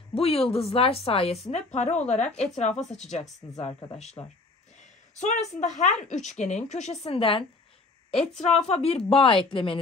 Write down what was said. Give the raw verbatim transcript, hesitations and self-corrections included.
Bu yıldızlar sayesinde para olarak etrafa saçacaksınız arkadaşlar. Sonrasında her üçgenin köşesinden etrafa bir bağ eklemeniz.